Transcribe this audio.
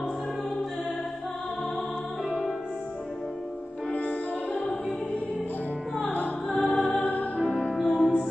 Trodde fanns. Ska jag hitta där?